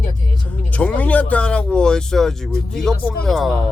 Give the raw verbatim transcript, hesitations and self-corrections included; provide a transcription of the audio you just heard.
정민이한테 정민이가 정민이한테 하라고 했어야지 왜 네가 뽑냐.